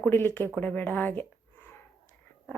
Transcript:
ಕುಡಿಲಿಕ್ಕೆ ಕೂಡ ಬೇಡ ಹಾಗೆ.